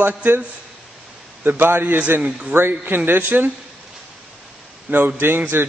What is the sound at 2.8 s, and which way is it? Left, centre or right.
Speech, right.